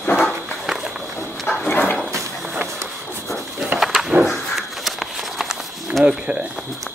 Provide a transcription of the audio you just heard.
Okay.